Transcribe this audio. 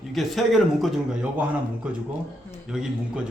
이게 세 개를 묶어주는 거야. 요거 하나 묶어주고 여기 묶어주고.